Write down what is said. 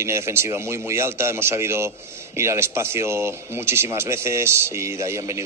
Línea defensiva muy muy alta, hemos sabido ir al espacio muchísimas veces y de ahí han venido.